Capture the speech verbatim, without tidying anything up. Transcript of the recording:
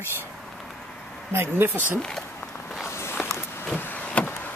Magnificent.